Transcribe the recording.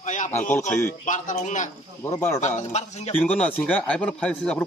Ang call khaiwi. Boro 12ta. 3 ghonta singkha, ai phano 5 6 aphuru.